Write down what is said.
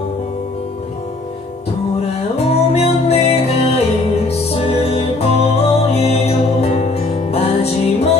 돌아오면 내가 있을 거예요. 마지막.